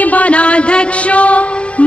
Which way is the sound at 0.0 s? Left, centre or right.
Left.